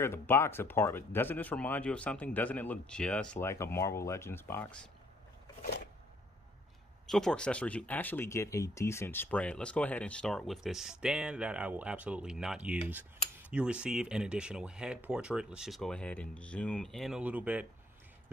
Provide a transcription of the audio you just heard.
The box apart, but doesn't this remind you of something? Doesn't it look just like a Marvel Legends box? So for accessories, you actually get a decent spread. Let's go ahead and start with this stand that I will absolutely not use. You receive an additional head portrait. Let's just go ahead and zoom in a little bit.